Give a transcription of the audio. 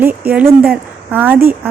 எழுந்தல் ஆதி.